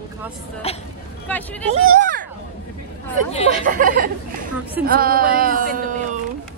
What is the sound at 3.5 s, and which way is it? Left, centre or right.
Speech, right.